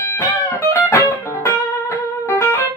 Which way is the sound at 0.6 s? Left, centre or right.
Left.